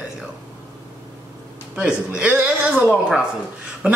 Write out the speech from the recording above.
Yo. Basically, it's a long process. But